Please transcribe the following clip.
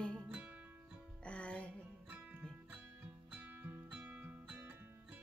At me.